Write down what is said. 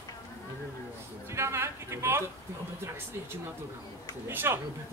Přidáme, Kiki, pojď. Petrak s něčím na to, kámo. Míšo.